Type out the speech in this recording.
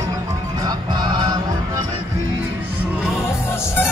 Να πάω να μεθύσω.